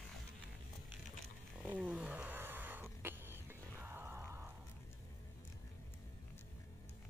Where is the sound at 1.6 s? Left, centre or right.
Centre.